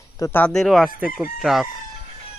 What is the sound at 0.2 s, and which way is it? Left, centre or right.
Speech, left.